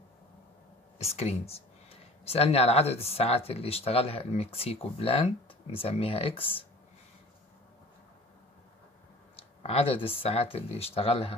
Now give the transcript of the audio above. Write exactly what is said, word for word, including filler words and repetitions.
Screens. بيسألني على عدد الساعات اللي اشتغلها المكسيكو plant، نسميها X. عدد الساعات اللي اشتغلها.